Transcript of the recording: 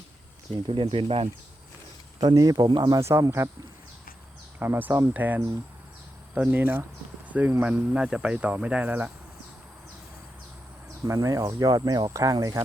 กิ่งทุเรียนพื้นบ้าน ต้นนี้ผมเอามาซ่อมครับ เอามาซ่อมแทน ต้นนี้เนาะซึ่งมันน่าจะไปต่อไม่ได้แล้วล่ะ มันไม่ออกยอดไม่ออกข้างเลยครับ